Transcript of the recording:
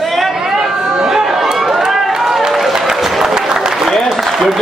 Yes, good.